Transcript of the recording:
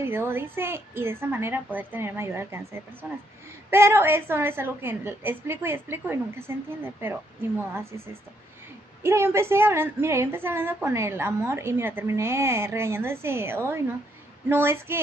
Video dice y de esa manera poder tener mayor alcance de personas. Pero eso no es algo que explico y explico y nunca se entiende, pero ni modo, así es esto. Mira, yo empecé hablando con el amor y mira, terminé regañando ese, ay, no, no es que.